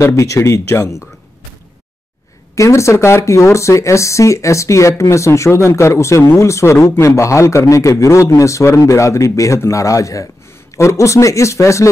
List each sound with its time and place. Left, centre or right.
0.0 s speech: left
2.5 s speech: left